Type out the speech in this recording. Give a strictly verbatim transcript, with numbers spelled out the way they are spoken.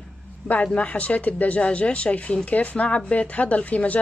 بعد ما حشيت الدجاجة شايفين كيف ما عبيتها، ضل في مجال.